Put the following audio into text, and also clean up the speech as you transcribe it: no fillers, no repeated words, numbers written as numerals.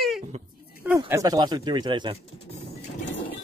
And Special Officer Dewey today, Sam.